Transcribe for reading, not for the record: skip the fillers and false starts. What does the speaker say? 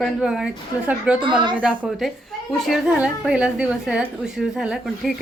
बघा आणि तिथलं सगळं तुम्हाला मी दाखवते. उशीर झाला, पहिलाच दिवस आहे आज, उशीर झाला पण ठीक.